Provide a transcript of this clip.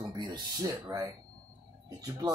Gonna be the shit, right? Get your blunt.